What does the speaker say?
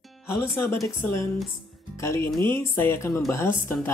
Halo sahabat Excellence, kali ini saya akan membahas tentang